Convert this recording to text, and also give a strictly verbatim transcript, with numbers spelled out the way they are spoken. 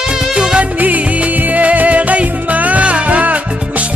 تغني غيما.